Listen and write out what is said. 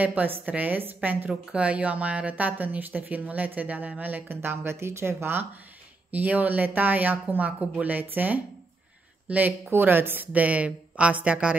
Le păstrez pentru că eu am mai arătat în niște filmulețe de ale mele când am gătit ceva. Eu le tai acum cu bulețe, le curăț de astea care